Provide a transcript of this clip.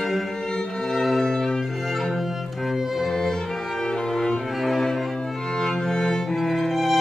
(no speech)